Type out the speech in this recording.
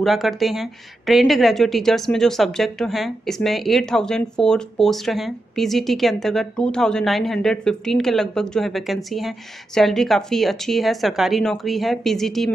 पूरा करते हैं। Trend graduate teachers में जो सब्जेक्ट हैं इसमें 8004 पोस्ट हैं। पीजीटी के अंतर्गत 2915 के लगभग जो है वैकेंसी है। सैलरी काफ़ी अच्छी है, सरकारी नौकरी है। पीजीटी।